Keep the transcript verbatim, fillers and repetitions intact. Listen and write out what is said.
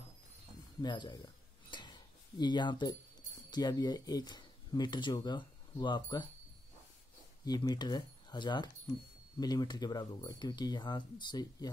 में आ जाएगा। ये यहाँ पे किया भी है, एक मीटर जो होगा वो आपका ये मीटर है हज़ार मिलीमीटर के बराबर होगा, क्योंकि यहाँ से यहाँ।